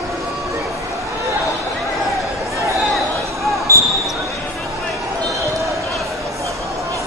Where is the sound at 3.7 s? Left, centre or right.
Right.